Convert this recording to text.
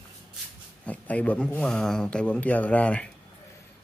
Đấy, tay bấm cũng là tay bấm Tiagra này.